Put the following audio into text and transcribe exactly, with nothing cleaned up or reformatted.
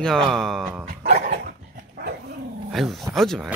야. 아유, 싸우지 말.